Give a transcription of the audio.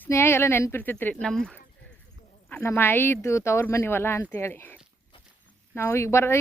ಸ್ನೇಹಾಗೆಲ್ಲ ನೆನಪಿರ್ತೈತ್ರಿ ನಮ್ಮ ನಮ್ಮ ಐದು ತವ್ರ ಮನೆ ಹೊಲ ಅಂತೇಳಿ. ನಾವು ಈಗ.